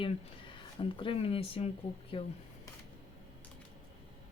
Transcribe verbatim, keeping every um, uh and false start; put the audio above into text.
Открий мені сім кубків.